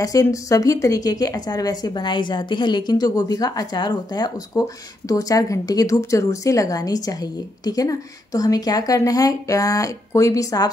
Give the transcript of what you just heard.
ऐसे सभी तरीके के अचार वैसे बनाए जाते हैं, लेकिन जो गोभी का अचार होता है उसको 2-4 घंटे की धूप ज़रूर से लगानी चाहिए, ठीक है ना। तो हमें क्या करना है, कोई भी साफ